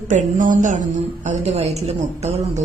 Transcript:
പെണ്ണോന്താണെന്നും അതിന്റെ വയറ്റിൽ മുട്ടകളുണ്ടോ.